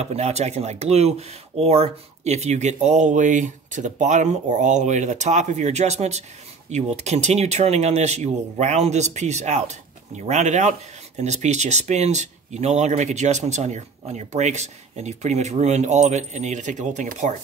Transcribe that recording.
And now it's acting like glue. Or if you get all the way to the bottom or all the way to the top of your adjustments, you will continue turning on this. You will round this piece out. When you round it out, then this piece just spins. You no longer make adjustments on your brakes, and you've pretty much ruined all of it, and you need to take the whole thing apart.